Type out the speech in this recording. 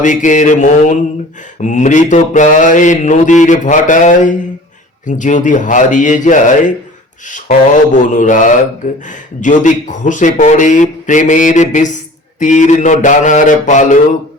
নাবিকের মন মৃতপ্রায় নদীর ভাটায় যদি হারিয়ে যায় সব অনুরাগ, যদি খসে পড়ে প্রেমের বিস্তীর্ণ ডানার পালক।